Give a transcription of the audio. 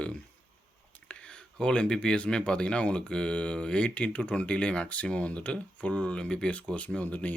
Whole எம்பிபிஎஸ்மே பார்த்தீங்கன்னா உங்களுக்கு 18 to 20லேயே maximum வந்துட்டு ஃபுல் எம்பிபிஎஸ் கோர்ஸுமே வந்துட்டு நீங்கள்.